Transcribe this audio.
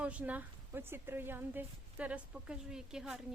Можна оці троянди. Зараз покажу, які гарні.